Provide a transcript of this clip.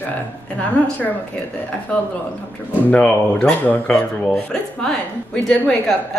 And I'm not sure I'm okay with it. I feel a little uncomfortable. No, don't feel uncomfortable. But it's fun. We did wake up